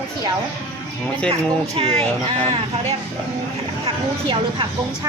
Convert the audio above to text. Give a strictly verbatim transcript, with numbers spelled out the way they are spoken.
เขียว อ๋อเส้นงูเขียวนะครับ อ่าเขาเรียกผักงูเขียวหรือผักกงช่าย